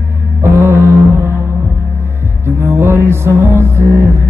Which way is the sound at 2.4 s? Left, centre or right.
Right.